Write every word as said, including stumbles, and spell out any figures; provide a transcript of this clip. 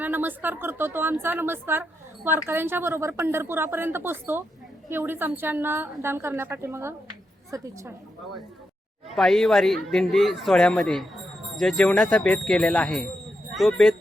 नमस्कार करतो, तो आमचा नमस्कार वारकऱ्यांच्या बरोबर पंढरपुरापर्यंत पोचतो. एवढीच आमच्या अन्नदान करण्यापाठीमागं सदिच्छा आहे. पायीवारी दिंडी सोहळ्यामध्ये जे जेवणाचा बेत केलेला आहे, तो बेत.